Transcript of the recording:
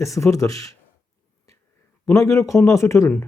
sıfırdır. Buna göre kondansatörün